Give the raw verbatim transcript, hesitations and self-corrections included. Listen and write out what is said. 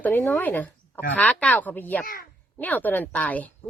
ตัวน้อยๆนะเอาขาก้าวเข้าไปเหยียบแมวตัวนั้นตาย